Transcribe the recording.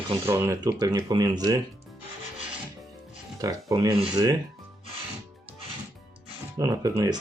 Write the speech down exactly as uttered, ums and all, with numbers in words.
Kontrolny tu pewnie pomiędzy. Tak, pomiędzy. No na pewno jest.